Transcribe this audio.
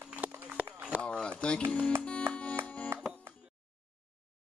All right, thank you.